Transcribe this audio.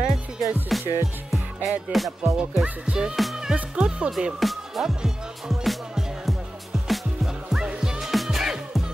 She goes to church, and then Apaua goes to church. It's good for them.